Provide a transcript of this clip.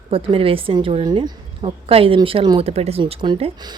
కొత్తిమీర వేస్తాను చూడండి. ఒక్క 5 నిమిషాలు మూత పెట్టేసి ఉంచుకుంటే.